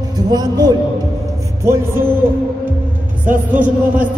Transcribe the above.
2-0 в пользу заслуженного мастера.